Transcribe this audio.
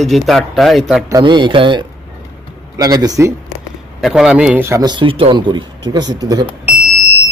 যে তারটা, এই তারটা আমি এখানে লাগাইতেছি। এখন আমি সামনে সুইচটা অন করি, ঠিক আছে? তো দেখেন।